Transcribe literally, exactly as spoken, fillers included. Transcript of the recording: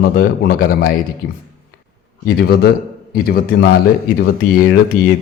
ഗുണകരമായിരിക്കും. ഇരുപത്, ഇരുപത്തിനാല്, ഇരുപത്തിയേഴ് തീയതി.